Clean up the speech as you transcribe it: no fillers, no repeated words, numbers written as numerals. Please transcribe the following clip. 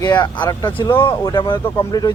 আরেকটা ছিল, ওইটার মধ্যে তো কমপ্লিট।